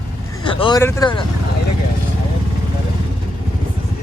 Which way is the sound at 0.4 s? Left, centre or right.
Centre.